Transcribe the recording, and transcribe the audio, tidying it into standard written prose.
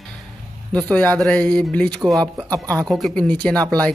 दोस्तों याद रहे, ये ब्लीच को आप आंखों के नीचे ना अप्लाई।